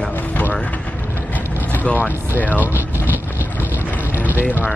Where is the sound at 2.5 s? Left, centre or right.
Right.